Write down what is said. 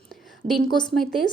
దీనికోసమైతే.